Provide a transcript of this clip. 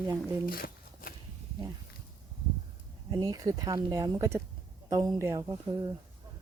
อย่างอื่น เนี่ย อันนี้คือทำแล้วมันก็จะตรงเดียวก็คือ